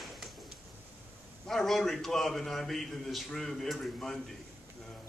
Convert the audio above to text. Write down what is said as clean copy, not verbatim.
My Rotary Club and I meet in this room every Monday.